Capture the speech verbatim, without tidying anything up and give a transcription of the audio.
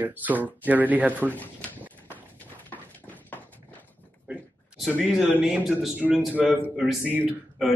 So they're really helpful. So these are the names of the students who have received uh,